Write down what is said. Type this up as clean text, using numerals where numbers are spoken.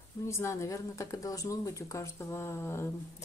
Ну, не знаю, наверное, так и должно быть у каждого.